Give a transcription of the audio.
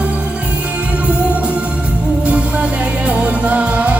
Дух, у мене є одна.